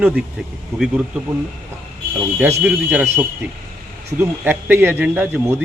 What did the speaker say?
দিক থেকে খুবই গুরুত্বপূর্ণ এবং দেশবিরোধী যারা শক্তি, শুধু একটাই এজেন্ডা যে মোদি।